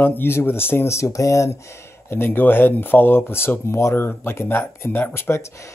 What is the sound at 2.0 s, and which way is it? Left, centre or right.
Speech, left.